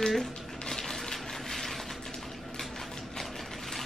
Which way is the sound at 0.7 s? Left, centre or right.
Centre.